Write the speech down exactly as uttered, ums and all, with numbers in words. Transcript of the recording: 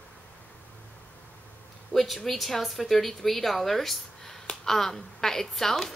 which retails for thirty-three dollars um, by itself.